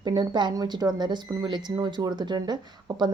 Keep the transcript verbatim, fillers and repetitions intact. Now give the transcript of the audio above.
പിന്നെ ഒരു പാൻ വെച്ചിട്ട് ഒന്നര സ്പൂൺ വെളിച്ചെണ്ണ ഒഴിച്ച് കൊടുത്തിട്ടുണ്ട്. ഒപ്പം.